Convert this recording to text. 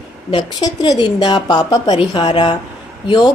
ನಕ್ಷತ್ರದಿಂದ ಪಾಪ ಪರಿಹಾರ, ಯೋಗ.